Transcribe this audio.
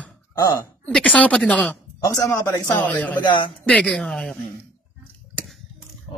Oo. Hindi, kasama pa din ako. Oh, kasama ka pala, kasama ka pala. Kumbaga, Hindi, kaya.